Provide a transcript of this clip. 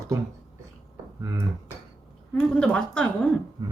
똥. 근데 맛있다 이거.